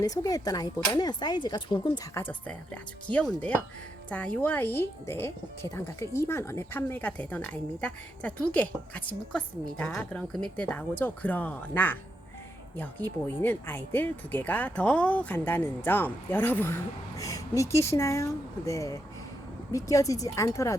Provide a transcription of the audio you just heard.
소개했던 아이보다는 사이즈가 조금 작아졌어요. 그래 아주 귀여운데요. 자, 요 아이, 네, 개당 가격 2만원에 판매가 되던 아이입니다. 자, 두 개 같이 묶었습니다. 그런 금액대 나오죠. 그러나 여기 보이는 아이들 두 개가 더 간다는 점 여러분 믿기시나요? 네, 믿겨지지 않더라도.